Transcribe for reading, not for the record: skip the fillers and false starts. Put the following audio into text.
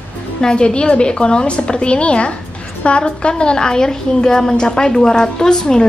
Nah, jadi lebih ekonomis seperti ini ya. Larutkan dengan air hingga mencapai 200 ml.